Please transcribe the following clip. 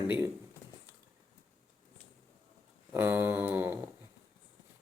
అండి.